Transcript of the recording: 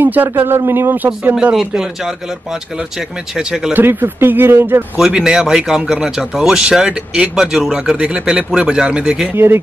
3-4 colour minimum सबके अंदर होते हैं। 4 colour, 5 colour, check में 6-6 कलर। 350 की रेंज है। कोई भी नया भाई काम करना चाहता हो वो शर्ट एक बार जरूर आकर देख ले, पहले पूरे बाजार में देखे। ये।